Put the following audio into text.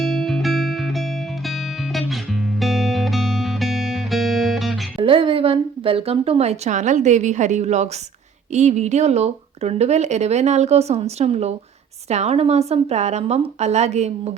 Hello everyone, welcome to my channel Devi Hari vlogs. ఈ వీడియోలో 2024 సంవత్సరంలో శ్రావణ మాసం ప్రారంభం అలాగే.